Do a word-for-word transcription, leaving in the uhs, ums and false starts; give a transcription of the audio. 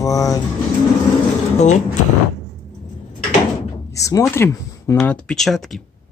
Оп. И смотрим на отпечатки.